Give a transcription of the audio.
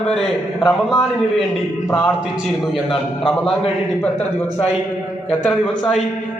വരെ റമദാനിന് വേണ്ടി പ്രാർത്ഥിച്ചിരുന്നു എന്നാണ്. റമദാൻ കഴിഞ്ഞിട്ട് ഇപ്പൊ എത്ര ദിവസമായി? എത്ര ദിവസമായി?